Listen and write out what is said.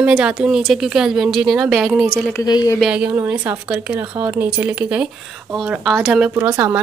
मैं जाती हूँ नीचे क्योंकि हस्बैंड जी ने ना बैग नीचे लेके गई, ये बैग है उन्होंने साफ़ करके रखा और नीचे लेके गए। और आज हमें पूरा सामान।